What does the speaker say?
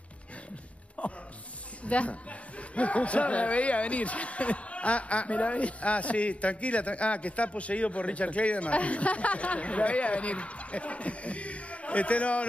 Ya me la veía venir. Sí, tranquila. Que está poseído por Richard Clayderman. Me la veía venir. No.